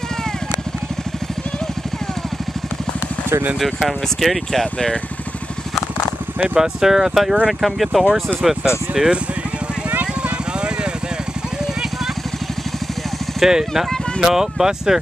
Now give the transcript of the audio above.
Turned into a kind of a scaredy cat there. Hey Buster, I thought you were going to come get the horses with us, dude. Okay, no, no, Buster.